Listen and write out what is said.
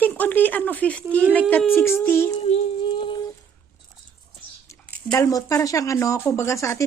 Think only ano 50, like that 60. Dalmot, para siyang ano, kumbaga sa atin.